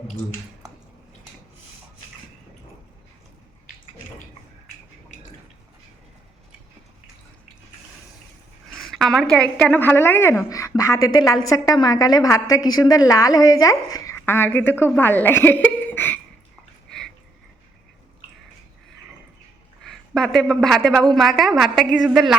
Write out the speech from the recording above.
আমার কেন ভালো লাগে জানো? ভাতেতে লাল শাকটা মাখালে ভাতটা কি সুন্দর লাল হয়ে যায়, আমার কিন্তু খুব ভালো লাগে। ভাতে ভাতে বাবু মাখা, ভাতটা কি সুন্দর লাল।